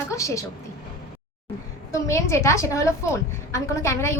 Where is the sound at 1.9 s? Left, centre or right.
Centre.